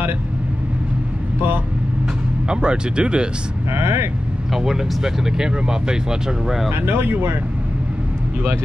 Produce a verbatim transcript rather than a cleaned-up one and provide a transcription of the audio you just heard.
It, Paul? I'm ready to do this. All right. I wasn't expecting the camera in my face when I turned around. I know you weren't. You like